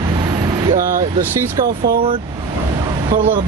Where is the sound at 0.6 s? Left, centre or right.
Right.